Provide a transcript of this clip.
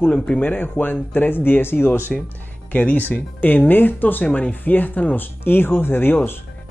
En 1 de Juan 3, 10 y 12, que dice: en esto se manifiestan los hijos de Dios,